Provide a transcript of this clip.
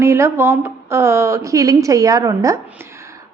Womb healing ചെയ്യാറുണ്ട്.